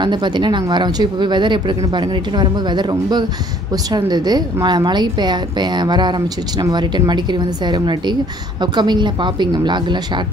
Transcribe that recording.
வந்து பார்த்தீங்கன்னா நாங்கள் வர வச்சோம். இப்போ போய் வெதர் எப்படி இருக்குன்னு பாருங்கள். ரிட்டன் வரும்போது வெதர் ரொம்ப ஒஸ்ட்டாக இருந்தது. மழை வர ஆரம்பிச்சிருச்சு. நம்ம ரிட்டன் மடிக்கேரி வந்து சேர முன்னாடி அப்கமிங்கில் பார்ப்பீங்க, விளாக்லாம் ஷேர்.